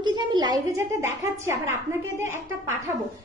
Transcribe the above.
কি যে আমি লাইভে যেটা দেখাচ্ছি আবার আপনাকে একটা পাঠাবো।